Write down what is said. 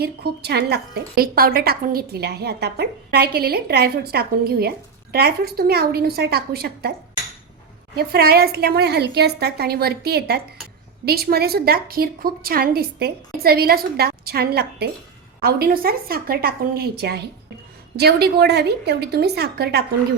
खीर खूप छान लागते. मिल्क पावडर टाकून घेतलेले आहे. आता आपण फ्राय केलेले ड्रायफ्रुट्स टाकून घेऊया. ड्रायफ्रुट्स तुम्ही आवडीनुसार टाकू शकतात. हे फ्राय असल्यामुळे हलके असतात आणि वरती येतात. डिशमध्ये सुद्धा खीर खूप छान दिसते, चवीला सुद्धा छान लागते. आवडीनुसार साखर टाकून घ्यायची आहे. जेवढी गोड हवी तेवढी तुम्ही साखर टाकून घेऊ.